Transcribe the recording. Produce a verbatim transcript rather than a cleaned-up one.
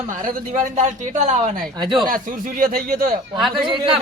મારે તો દિવાળી દાડે ટેટા લાવવાના. હા, જો. અને આ સુરસુર્ય થઈ ગયો તો આ તો શેઠના.